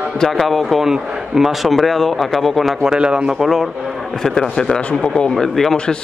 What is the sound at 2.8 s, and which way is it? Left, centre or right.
Speech, centre.